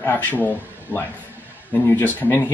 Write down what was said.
Actual length. Then you just come in here.